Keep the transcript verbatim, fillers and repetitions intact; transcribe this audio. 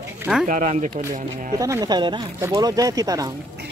हाँ? सीताराम देखो ले आना यार। सीताराम दिखाई ना तो बोलो जय सीताराम।